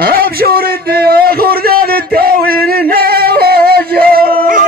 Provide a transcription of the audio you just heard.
Abcur nni axur da ttawin nnawaja.